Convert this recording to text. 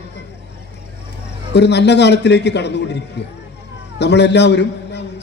ഒരു നല്ല കാലത്തിലേക്ക് കടന്നുകൊണ്ടിരിക്കുക. നമ്മളെല്ലാവരും.